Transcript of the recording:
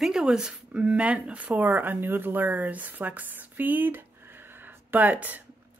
Think it was meant for a Noodler's flex feed, but